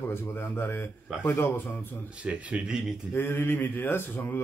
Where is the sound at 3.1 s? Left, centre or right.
Left.